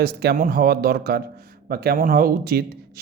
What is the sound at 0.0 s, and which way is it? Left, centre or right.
Speech, right.